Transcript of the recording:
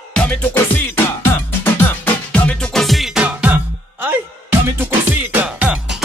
Dame tu cosita, ah, ah, dame tu cosita, ah, ay, dame tu cosita, ah.